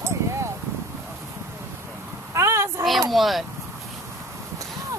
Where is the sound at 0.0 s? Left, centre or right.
Right.